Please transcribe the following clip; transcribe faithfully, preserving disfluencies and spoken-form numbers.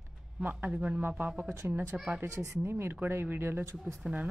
మా అదిగోండి మా పాప ఒక చిన్న చపాతీ చేసింది, మీరు కూడా ఈ వీడియోలో చూపిస్తున్నాను.